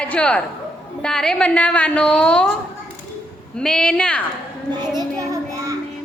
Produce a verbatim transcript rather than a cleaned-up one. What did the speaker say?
ગાજર. તારે બનાવવાનો મેના.